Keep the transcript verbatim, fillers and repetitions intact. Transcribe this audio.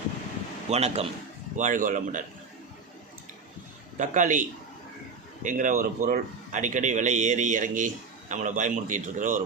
வணக்கம், வாழ்க வளமுடன். தக்காளி என்கிற ஒரு பொருள் அடிக்கடி விலை ஏறி இறங்கி நம்மளை பயமுறுத்திகிட்டு இருக்கிற ஒரு.